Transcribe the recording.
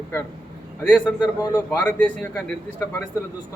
చెప్పాడు. అదే సందర్భంలో భారతదేశం యొక్క నిర్దిష్ట పరిస్థితులు చూసుకున్న.